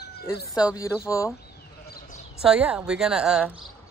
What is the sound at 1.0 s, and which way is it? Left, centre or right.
Speech, centre.